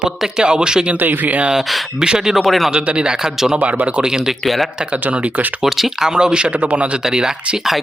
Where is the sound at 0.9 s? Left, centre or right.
Right.